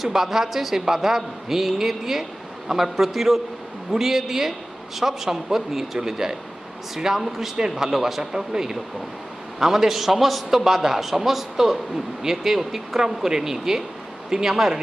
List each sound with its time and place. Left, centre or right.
0.0 s a man's voice: centre